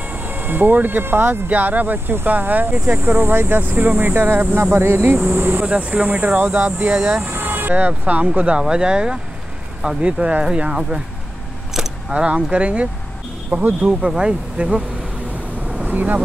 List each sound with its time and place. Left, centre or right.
0.1 s speech: right
1.5 s speech: right
5.6 s speech: right
6.5 s speech: right
7.2 s speech: right
8.5 s speech: centre
12.1 s speech: right
15.9 s speech: right